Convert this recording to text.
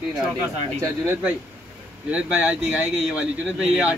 अच्छा जुनेद भाई आज दिखाएंगे ये वाली। जुनेद भाई ये।